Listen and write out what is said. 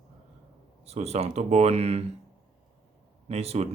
สูตร 2 ตัวบน ในสูตร